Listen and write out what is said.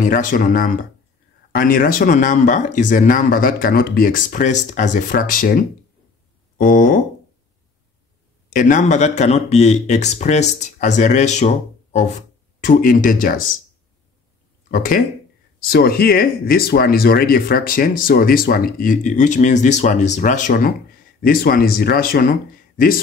Irrational number. An irrational number is a number that cannot be expressed as a fraction or a number that cannot be expressed as a ratio of two integers. Okay? So here, this one is already a fraction. So this one, which means this one is rational. This one is irrational. This